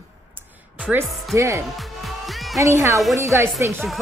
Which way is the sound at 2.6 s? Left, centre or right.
Right.